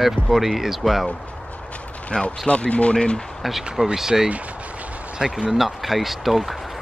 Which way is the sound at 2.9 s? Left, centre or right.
Left.